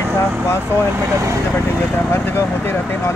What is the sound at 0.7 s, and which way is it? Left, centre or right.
Speech, right.